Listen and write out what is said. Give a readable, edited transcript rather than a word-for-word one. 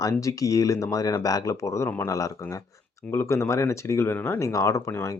5க்கு 7 இந்த மாதிரியான பேக்கில் போடுறது ரொம்ப நல்லாயிருக்குங்க. உங்களுக்கு இந்த மாதிரியான செடிகள் வேணும்னா நீங்கள் ஆர்டர் பண்ணி வாங்கி.